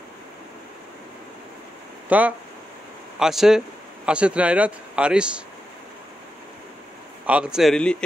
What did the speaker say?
და ასეთნაირად არის აღწერილი.